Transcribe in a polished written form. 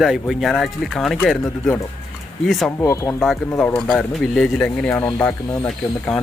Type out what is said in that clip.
ഇതായിപ്പോയി. ഞാൻ ആക്ച്വലി കാണിക്കായിരുന്നത് ഇത് കണ്ടോ, ഈ സംഭവമൊക്കെ ഉണ്ടാക്കുന്നത് അവിടെ ഉണ്ടായിരുന്നു. വില്ലേജിൽ എങ്ങനെയാണ് ഉണ്ടാക്കുന്നതെന്നൊക്കെ ഒന്ന്.